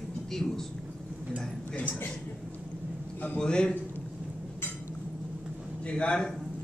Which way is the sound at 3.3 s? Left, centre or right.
Centre.